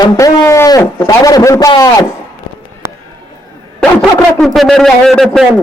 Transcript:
আবার ফুল পাস। দর্শকরা কিন্তু মরিয়া হয়ে উঠেছেন।